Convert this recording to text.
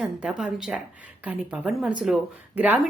అంతా భావించారు. కానీ పవన్ మనసులో గ్రామీణ